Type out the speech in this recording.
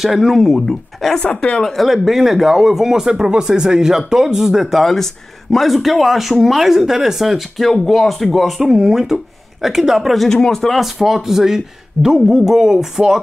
Ele no mudo. Essa tela, ela é bem legal, eu vou mostrar para vocês aí já todos os detalhes, mas o que eu acho mais interessante, que eu gosto e gosto muito, é que dá pra gente mostrar as fotos aí do Google Fotos.